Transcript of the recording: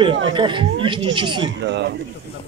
А как ихние часы. Да.